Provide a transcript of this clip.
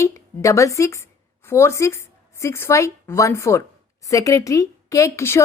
866466514. Secretary K Kishore.